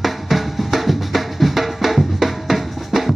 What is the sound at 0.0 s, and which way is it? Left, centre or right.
Drum, centre.